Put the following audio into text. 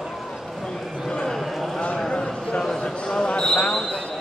So it's a throw out of bounds.